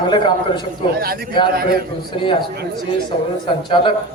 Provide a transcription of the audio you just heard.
चांगलं काम करू शकतो. यामुळे तुळसणी हायस्कूलचे सर्व संचालक.